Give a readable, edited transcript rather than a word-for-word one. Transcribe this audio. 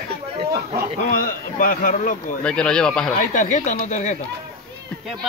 ¿Cómo pájaro loco? No hay que lo lleva, pájaro. ¿Hay tarjeta o no tarjeta? ¿Qué?